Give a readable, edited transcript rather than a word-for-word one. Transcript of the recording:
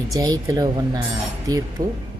నిజాయితీలో ఉన్న తీర్పు.